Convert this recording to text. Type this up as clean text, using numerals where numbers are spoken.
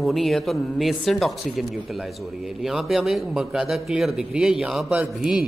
होनी है तो nascent oxygen utilise हो रही है। यहाँ पे हमें बाकायदा क्लियर दिख रही है, यहाँ पर भी।